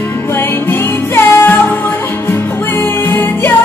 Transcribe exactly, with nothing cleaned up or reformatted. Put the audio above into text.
Weigh me down with your.